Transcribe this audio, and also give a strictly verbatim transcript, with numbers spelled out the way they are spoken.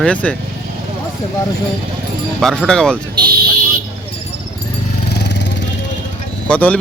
হয়েছে? বারোশো। বারোশো টাকা বলছে। কত হলে?